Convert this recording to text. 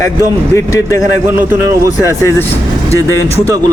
একদম বিট টিট দেখেন একবার নতুনের অবস্থায় আছে। এই যে দেখেন সুতাগুলো।